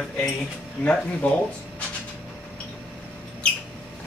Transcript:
A nut and bolt.